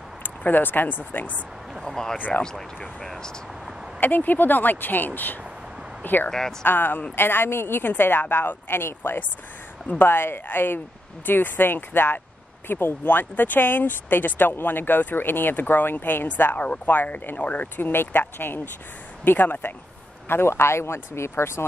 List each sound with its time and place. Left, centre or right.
0.4 s speech: left
1.9 s speech: centre
2.1 s speech: left
2.4 s speech: centre
4.0 s speech: left
20.2 s speech: left